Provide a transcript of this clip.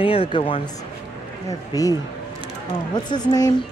Any of the good ones. That B. Oh, what's his name?